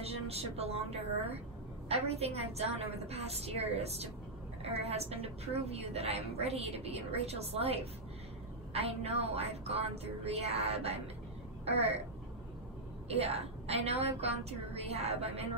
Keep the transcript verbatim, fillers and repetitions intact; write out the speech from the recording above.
Should belong to her. Everything I've done over the past year is to, or has been to prove you that I'm ready to be in Rachel's life. I know I've gone through rehab. I'm, or, yeah, I know I've gone through rehab. I'm in